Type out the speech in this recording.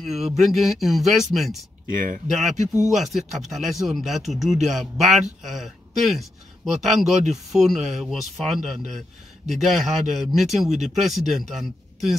bringing investment. Yeah. There are people who are still capitalizing on that to do their bad things. But thank God the phone was found, and the guy had a meeting with the president and things.